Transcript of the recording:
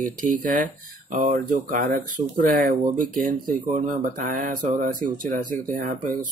ठीक है। और जो कारक शुक्र है वो भी केंद्र त्रिकोण में बताया, स्वराशि उच्च राशि, तो यहाँ पे।